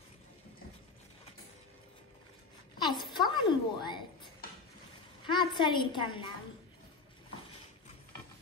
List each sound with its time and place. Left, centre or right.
3.2 s a woman's voice: centre